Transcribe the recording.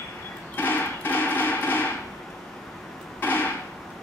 (no speech)